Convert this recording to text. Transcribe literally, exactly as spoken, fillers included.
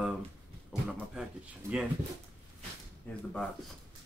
Um, open up my package. Again, here's the box.